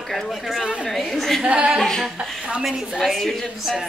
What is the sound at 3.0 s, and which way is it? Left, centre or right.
Speech, centre.